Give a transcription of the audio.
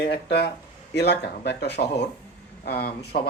একটা এলাকা বা একটা শহর সবার।